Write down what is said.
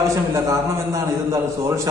ആവശ്യമില്ല. കാരണം എന്താണ്? ഇതെന്താണ്? സോൾഡ്.